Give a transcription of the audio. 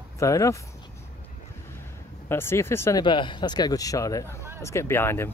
Fair enough. Let's see if it's any better. Let's get a good shot at it. Let's get behind him.